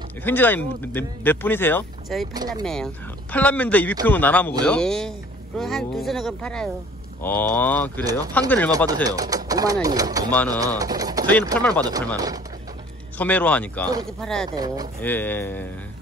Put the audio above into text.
형제가님 몇 분이세요? 저희 팔남매요. 팔남매인데 200평을 나눠 먹어요? 예. 그럼 한 두서너 근 팔아요. 아, 그래요? 한 근 얼마 받으세요? 5만 원이요. 5만 원. 저희는 8만 원 받아요, 8만 원. 소매로 하니까. 그렇게 팔아야 돼요. 예.